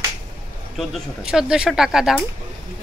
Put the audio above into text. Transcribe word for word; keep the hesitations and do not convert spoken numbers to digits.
চোদ্দশো টাকা। চোদ্দোশো টাকা দাম।